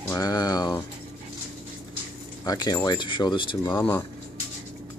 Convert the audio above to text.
Wow. I can't wait to show this to Mama.